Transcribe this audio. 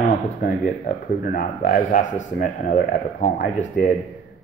Don't know if it's going to get approved or not, but I was asked to submit another epic poem. I just did.